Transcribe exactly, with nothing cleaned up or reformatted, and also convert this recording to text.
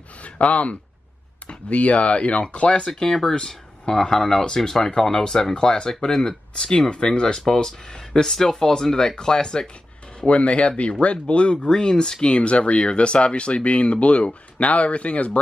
Um, the, uh, you know, classic campers, well, I don't know, it seems funny to call an oh seven classic, but in the scheme of things, I suppose, this still falls into that classic when they had the red, blue, green schemes every year, this obviously being the blue. Now everything is